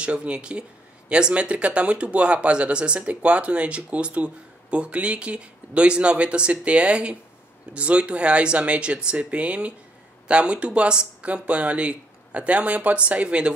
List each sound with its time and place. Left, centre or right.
0.0 s speech: right